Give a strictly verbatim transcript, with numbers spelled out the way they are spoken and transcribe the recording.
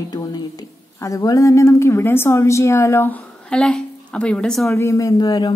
To എന്ന് കിട്ടി. അതുപോലെ തന്നെ നമുക്ക് ഇവിടെ സോൾവ് ചെയ്യാമല്ലോ, അല്ലേ? അപ്പോൾ ഇവിടെ സോൾവ് ചെയ്യുമ്പോൾ എന്ത് വരും?